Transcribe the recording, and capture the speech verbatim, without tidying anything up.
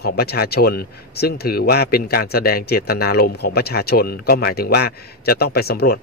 ของประชาชน ซึ่งถือว่าเป็นการแสดงเจตนารมณ์ของประชาชน ก็หมายถึงว่าจะต้องไปสำรวจ